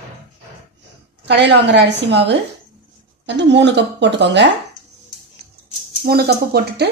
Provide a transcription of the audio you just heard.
கடையில் வாங்குகிற அரிசி மாவு வந்து 3 கப்பு போட்டுக்கோங்க. 3 கப்பு போட்டுட்டு.